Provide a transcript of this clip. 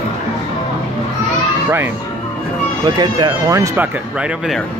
Brian, look at that orange bucket right over there.